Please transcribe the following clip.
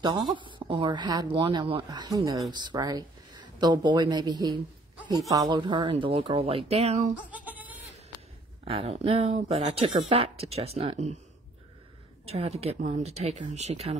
Off or had one and one, who knows, right? The little boy, maybe he followed her and the little girl laid down. I don't know, but I took her back to Chestnut and tried to get Mom to take her, and she kind of